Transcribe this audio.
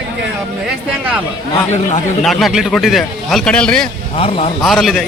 4-4 litre ಕೊಟ್ಟಿದೆ. ಅಲ್ಲಿ ಕಡೆ ಅಲ್ರಿ? ಆರಲ್ಲಿದೆ.